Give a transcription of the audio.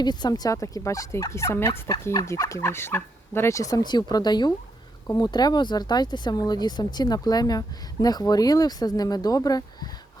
Від самця такі, бачите, який самець, такі і дітки вийшли. До речі, самців продаю. Кому треба, звертайтеся, молоді самці на плем'я не хворіли, все з ними добре.